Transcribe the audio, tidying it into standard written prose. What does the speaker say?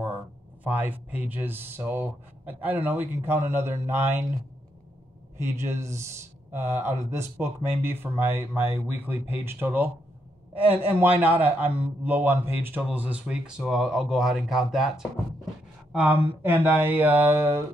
Or 5 pages, so I don't know, we can count another 9 pages out of this book maybe for my weekly page total. And why not? I'm low on page totals this week, so I'll go ahead and count that. And I